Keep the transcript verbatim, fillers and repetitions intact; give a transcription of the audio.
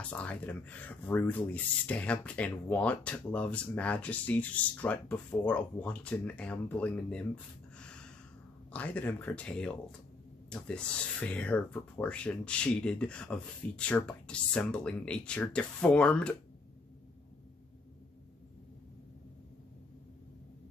I that am rudely stamped, and want love's majesty to strut before a wanton ambling nymph. I that am curtailed of this fair proportion, cheated of feature by dissembling nature, deformed.